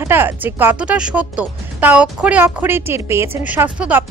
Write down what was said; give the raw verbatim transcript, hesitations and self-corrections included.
যে কতটা সত্য তা অক্ষরে অক্ষরে টের পেয়েছেন স্বাস্থ্য দপ্তর।